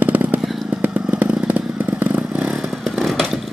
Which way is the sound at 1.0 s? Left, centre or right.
Right.